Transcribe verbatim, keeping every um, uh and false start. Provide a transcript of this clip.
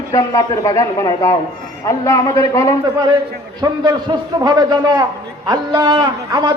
জান্নাতের বাগান বানায় দাও আল্লাহ। আমাদের গলনতে পারে সুন্দর সুষ্ঠুভাবে যেন আল্লাহ আমাদের।